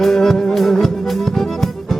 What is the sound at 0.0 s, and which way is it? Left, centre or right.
Music, centre.